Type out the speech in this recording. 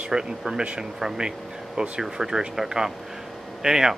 Written permission from me, ocrefrigeration.com. Anyhow,